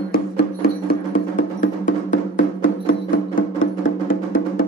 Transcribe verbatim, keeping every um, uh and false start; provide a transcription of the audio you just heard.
(no speech)